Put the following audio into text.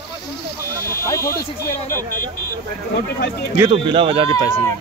भाई 46 मेरा है ना। ये तो बिला वजह के पैसे हैं।